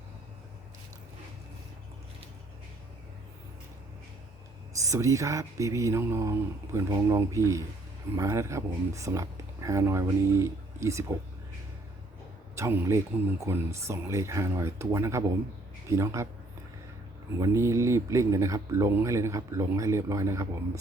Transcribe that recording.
สวัสดีครับพี่ๆน้องๆ เพื่อนพ้องน้องพี่มาแล้วครับผมสำหรับฮานอยวันนี้ 26 ช่องเลขหุ้นมงคลส่องเลขฮานอยทุกวันนะครับผมพี่น้องครับ วันนี้รีบเร่งเลยนะครับ ลงให้เลยนะครับ ลงให้เรียบร้อยนะครับผม